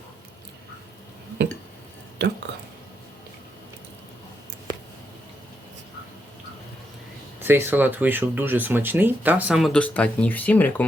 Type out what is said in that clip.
Так. Цей салат вийшов дуже смачний та самодостатній. Всім рекомендую.